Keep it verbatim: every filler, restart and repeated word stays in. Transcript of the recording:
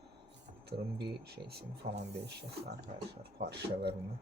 Tırın bir şeysini falan değişeceğiz arkadaşlar, parçalarını.